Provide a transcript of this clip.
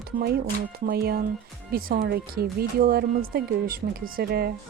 Unutmayın. Bir sonraki videolarımızda görüşmek üzere.